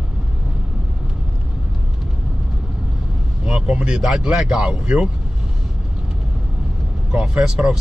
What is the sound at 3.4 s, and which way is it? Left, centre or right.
Vehicle, right.